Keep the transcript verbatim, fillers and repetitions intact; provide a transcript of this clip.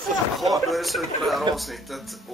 Jaha, då är det slut på det här avsnittet.